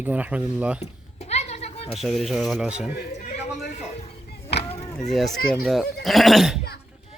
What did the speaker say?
রহমতুল্লাহ। আশা করি সবাই ভালো আছেন। এই যে আজকে আমরা